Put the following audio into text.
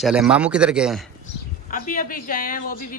चले, मामू किधर गए हैं? अभी अभी गए हैं, वो भी।